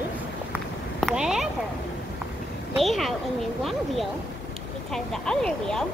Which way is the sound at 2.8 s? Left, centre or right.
Centre.